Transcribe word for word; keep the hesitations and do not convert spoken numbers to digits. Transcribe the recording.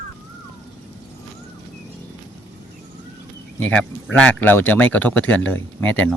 นี่ครับรากเราจะไม่กระทบกระเทือนเลยแม้แต่น้อย